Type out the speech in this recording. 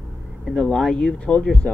And the lie you've told yourself.